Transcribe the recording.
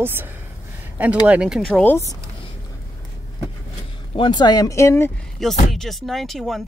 And lighting controls. Once I am in, you'll see just 91.